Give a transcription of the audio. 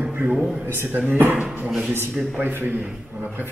Plus haut, et cette année, on a décidé de ne pas effeuiller. On a préféré.